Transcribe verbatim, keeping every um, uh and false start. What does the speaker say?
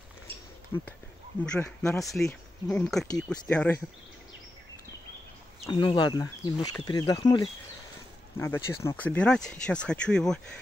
Вот, уже наросли. Вон какие кустяры. Ну ладно, немножко передохнули. Надо чеснок собирать. Сейчас хочу его.